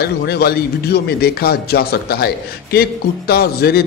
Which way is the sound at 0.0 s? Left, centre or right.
Left.